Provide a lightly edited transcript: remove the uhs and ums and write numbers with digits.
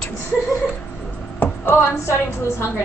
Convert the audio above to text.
Oh, I'm starting to lose hunger.